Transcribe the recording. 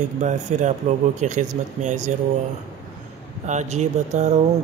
एक बार फिर आप लोगों की खिदमत में हाज़िर हुआ। आज ये बता रहा हूँ।